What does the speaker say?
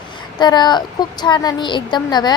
तर खूप छान आणि एकदम नव्या.